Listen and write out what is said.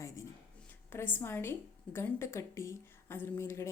ಇದ್ದೀನಿ. ಪ್ರೆಸ್ ಮಾಡಿ ಗಂಟು ಕಟ್ಟಿ ಅದ್ರ ಮೇಲ್ಗಡೆ.